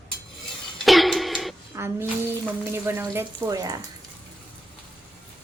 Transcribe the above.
आम्ही मम्मीने बनवल्यात पोळ्या.